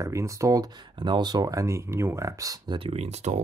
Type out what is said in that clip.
Have installed and also any new apps that you install.